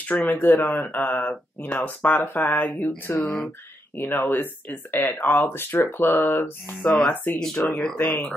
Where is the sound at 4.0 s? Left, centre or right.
Left.